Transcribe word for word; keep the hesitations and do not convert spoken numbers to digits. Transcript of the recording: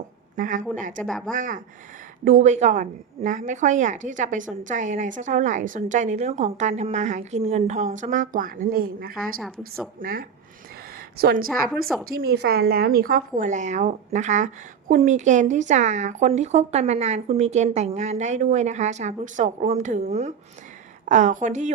นะคะ คุณอาจจะแบบว่า ดูไปก่อนนะ ไม่ค่อยอยากที่จะไปสนใจอะไรสักเท่าไหร่ สนใจในเรื่องของการทำมาหากินเงินทองซะมากกว่านั่นเองนะคะ ชาวพฤษภนะ ส่วนชาวพฤษภที่มีแฟนแล้วมีครอบครัวแล้วนะคะ คุณมีเกณฑ์ที่จะคนที่คบกันมานาน คุณมีเกณฑ์แต่งงานได้ด้วยนะคะ ชาวพฤษภรวมถึง คนที่